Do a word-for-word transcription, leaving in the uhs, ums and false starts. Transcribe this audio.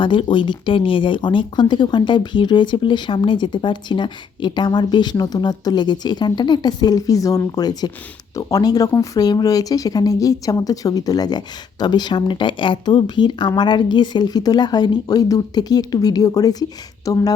আমাদের ওই দিকটায় নিয়ে যায়। অনেকক্ষণ থেকে ওখানটায় ভিড় রয়েছে বলে সামনে যেতে পারছি না। এটা আমার বেশ নতুনত্ব লেগেছে। এখানটা না একটা সেলফি জোন করেছে, তো অনেক রকম ফ্রেম রয়েছে, সেখানে গিয়ে ইচ্ছামতো ছবি তোলা যায়। তবে সামনেটায় এত ভিড়, আমার আর গিয়ে সেলফি তোলা হয়নি, ওই দূর থেকেই একটু ভিডিও করেছি। তোমরা।